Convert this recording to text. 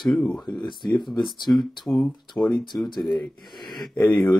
It's the infamous 2-2-22 today. Anywho,